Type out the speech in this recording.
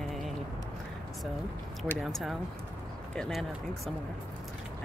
So we're downtown Atlanta, I think somewhere.